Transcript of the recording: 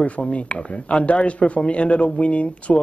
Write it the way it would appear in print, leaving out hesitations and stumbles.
Pray For Me. Okay. And Darius Pray For Me ended up winning two.